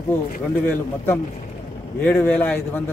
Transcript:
2,000, మొత్తం 7,500.